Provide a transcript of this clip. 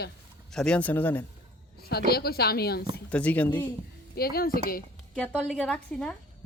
সাদিয়া আনছে না জানেন? সাদিয়া কইছে আমি আনছি। তো জিগান দি। পেঁয়াজ আনছে কে? কে তোর লিগে রাখছি না?